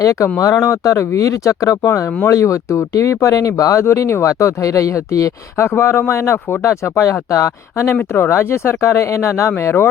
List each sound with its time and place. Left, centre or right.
0.6 s speech: left
5.6 s speech: left
8.2 s speech: left
9.6 s speech: left